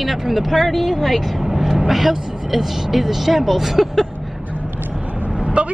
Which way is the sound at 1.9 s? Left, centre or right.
Centre.